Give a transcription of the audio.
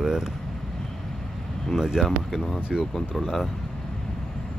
Ver unas llamas que no han sido controladas.